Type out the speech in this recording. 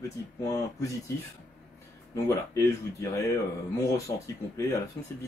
Petits points positifs. Donc voilà, et je vous dirai mon ressenti complet à la fin de cette vidéo.